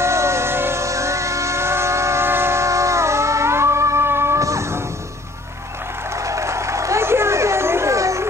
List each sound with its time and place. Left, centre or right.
0.0 s music: right
0.8 s vehicle: right
4.4 s music: right
6.2 s a sound: right